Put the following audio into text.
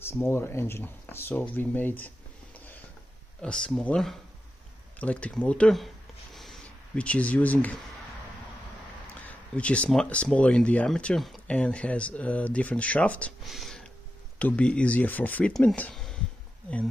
Smaller engine. So we made a smaller electric motor which is smaller in diameter and has a different shaft to be easier for fitment. And